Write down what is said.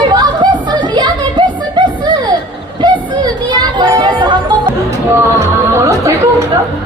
아, 패스 미안해. 패스 패스 패스 미안해. 와, 어렵다.